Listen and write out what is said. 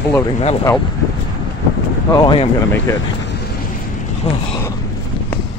Bloating, that'll help. Oh, I am gonna make it. Oh.